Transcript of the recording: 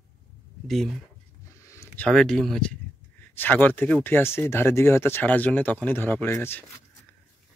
ডিম, সবে ডিম হয়েছে, সাগর থেকে উঠে আসছে, ধারের দিকে হয়তো ছাড়ার জন্য তখনই ধরা পড়ে গেছে।